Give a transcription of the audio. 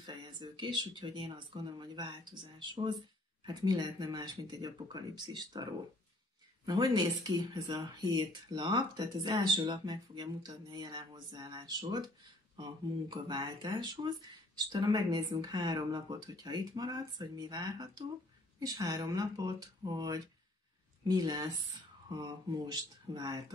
Kifejezők is, úgyhogy én azt gondolom, hogy változáshoz, hát mi lehetne más, mint egy apokalipszis taró. Na, hogy néz ki ez a 7 lap? Tehát az első lap meg fogja mutatni a jelen hozzáállásod a munkaváltáshoz, és utána megnézzünk 3 lapot, hogyha itt maradsz, hogy mi várható, és 3 lapot, hogy mi lesz, ha most váltasz.